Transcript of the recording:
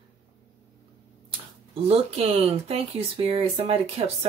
Looking. Thank you, Spirit. Somebody kept